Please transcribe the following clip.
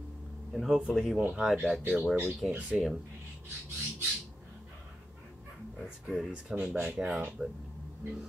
And hopefully he won't hide back there where we can't see him. That's good. He's coming back out, but.